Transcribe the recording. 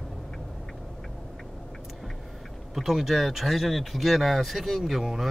보통 이제 좌회전이 두 개나 세 개인 경우는